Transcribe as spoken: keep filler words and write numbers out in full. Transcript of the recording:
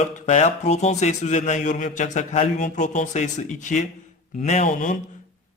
Veya proton sayısı üzerinden yorum yapacaksak helyumun proton sayısı iki, neonun